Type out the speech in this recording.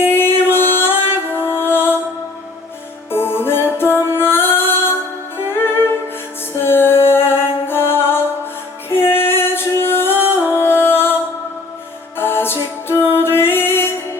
말고 오늘 밤 나를 생각해줘. 아직도.